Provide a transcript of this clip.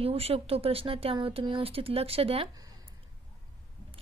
येऊ शकतो प्रश्न, त्यामुळे तुम्ही व्यवस्थित लक्ष द्या.